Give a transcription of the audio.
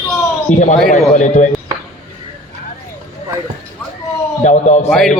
इथे मात्र wide ball येतोय. Down the off. Wide.